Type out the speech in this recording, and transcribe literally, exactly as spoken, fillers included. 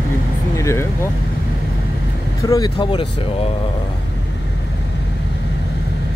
이게 무슨 일이에요, 이거? 트럭이 타버렸어요. 와.